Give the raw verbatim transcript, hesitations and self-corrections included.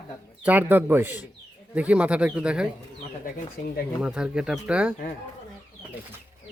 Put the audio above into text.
চার দাঁত বয়স। দেখি মাথাটা একটু দেখাই। মাথা দেখেন, সিং দেখেন। মাথার গেট আপটা। হ্যাঁ, দেখেন।